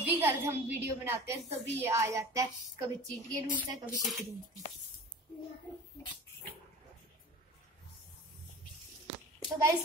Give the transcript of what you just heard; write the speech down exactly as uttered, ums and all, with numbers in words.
भी घर हम वीडियो बनाते हैं तभी ये आ जाता है, कभी चींटियाँ ढूंढता है, कभी कुछ ढूंढता है। तो गाइस।